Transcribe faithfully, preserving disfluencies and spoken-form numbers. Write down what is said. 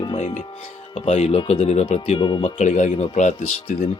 ಮಹಿಮೆ. ಅಪ್ಪ, ಈ ಲೋಕದಲ್ಲಿರುವ ಪ್ರತಿಯೊಬ್ಬ ಮಕ್ಕಳಿಗಾಗಿ ನಾವು ಪ್ರಾರ್ಥಿಸುತ್ತಿದ್ದೀನಿ.